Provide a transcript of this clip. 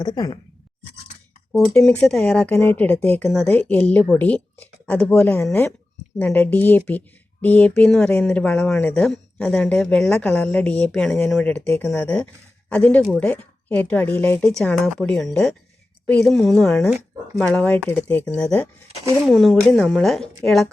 കാണാം. പോട്ടി മിക്സ് തയ്യാറാക്കാനായിട്ട് എടുത്തേക്കുന്നത് എല്ലുപൊടി, അതുപോലെ തന്നെ എന്താ DAP എന്ന് പറയുന്നൊരു വളമാണിത്. അതുകൊണ്ട് വെള്ള കളറിലെ DAP ആണ് ഞാനിവിടെ എടുത്തേക്കുന്നത്. അതിന്റെ കൂടെ ഏറ്റവും അടിയിലായിട്ട് ചാണകപ്പൊടിയുണ്ട്. അപ്പോൾ ഇത് മൂന്നുമാണ് വളമായിട്ട് എടുത്തേക്കുന്നത്. ഇത് മൂന്നും കൂടി നമ്മൾ ഇളക്കം.